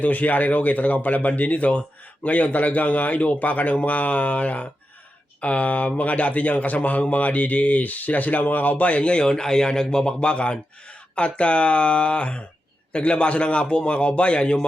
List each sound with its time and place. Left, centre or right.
0.0 s a man's voice: left